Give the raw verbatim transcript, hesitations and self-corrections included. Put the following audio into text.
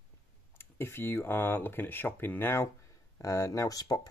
If you are looking at shopping now, uh, now spot